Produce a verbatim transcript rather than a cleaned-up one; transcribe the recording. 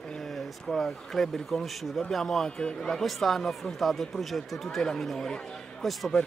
Eh, scuola club riconosciuto, abbiamo anche da quest'anno affrontato il progetto Tutela Minori. Questo perché?